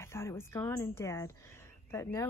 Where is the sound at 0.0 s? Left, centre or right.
Centre.